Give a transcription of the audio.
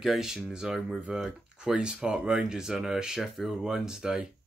Relegation zone with Queen's Park Rangers and Sheffield Wednesday.